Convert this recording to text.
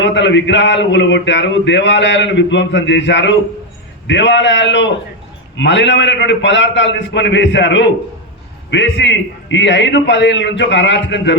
దేవతల విగ్రహాలు కూలగొట్టారు, దేవాలయాలను విధ్వంసం చేశారు, దేవాలయాల్లో మలినమైనటువంటి పదార్థాలు తీసుకొని వేశారు. వేసి ఈ 5-10 ఏళ్ళ నుంచి ఒక అరాచకం జరుగుతుంది.